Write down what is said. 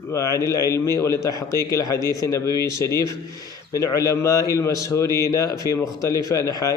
അനിൽ ഇൽമി വലി തഹ്ഖീഖിൽ ഹദീസ് നബവി ഷരീഫ് മിൻ ഉലമാഇൽ മഷ്ഹൂരീന ഫി മുഖ്തലിഫ് അൻഹാ.